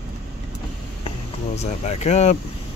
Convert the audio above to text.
Close that back up.